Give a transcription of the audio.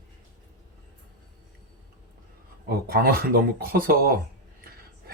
광어가 너무 커서.